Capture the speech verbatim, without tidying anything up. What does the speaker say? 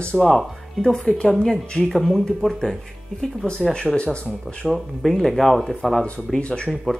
Pessoal, então fica aqui a minha dica muito importante. E o que que você achou desse assunto? Achou bem legal eu ter falado sobre isso? Achou importante?